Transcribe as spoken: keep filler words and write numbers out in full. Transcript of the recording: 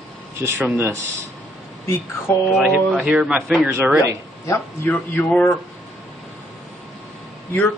Just from this. Because I, hit, I hear my fingers already. Yep, yep. You're, you're, you're.